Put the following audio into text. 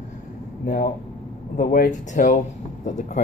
Now, the way to tell that the